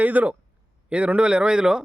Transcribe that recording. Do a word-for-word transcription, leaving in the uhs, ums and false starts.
ఐదులో ఇది రెండు వేల ఇరవై ఐదులో.